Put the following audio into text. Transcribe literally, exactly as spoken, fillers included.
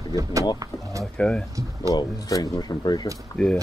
To get them off. Okay. Well, yeah. Transmission pressure. Yeah.